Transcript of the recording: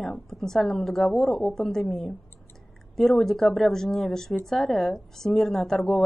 Потенциальному договору о пандемии. 1 декабря в Женеве, Швейцария, Всемирная торговая